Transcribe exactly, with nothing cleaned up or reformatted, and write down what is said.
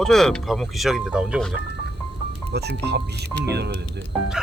어제 밥 먹기 시작인데 나 언제 먹냐? 나 지금 밥 이십 분 기다려야 되는데.